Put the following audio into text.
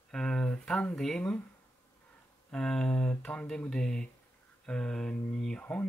タンデムで日本。